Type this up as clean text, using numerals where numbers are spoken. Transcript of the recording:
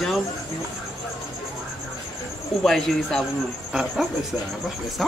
Jan ou pral jere sa pou mwen. Ah, pa fè sa, pa fè sa.